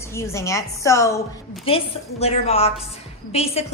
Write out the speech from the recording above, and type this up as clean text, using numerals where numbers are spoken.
Using it. So this litter box basically